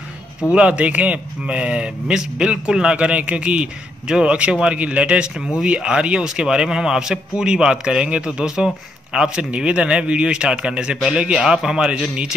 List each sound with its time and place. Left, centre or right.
0.5 s a man's voice: right